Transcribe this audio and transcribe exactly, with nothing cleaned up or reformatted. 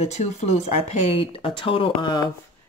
The two flutes, I paid a total of